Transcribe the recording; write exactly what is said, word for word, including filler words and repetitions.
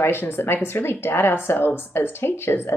That make us really doubt ourselves as teachers.